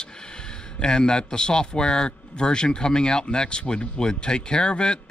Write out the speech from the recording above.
and that the software version coming out next would take care of it.